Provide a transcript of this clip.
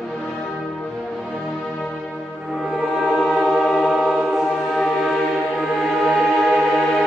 (no speech)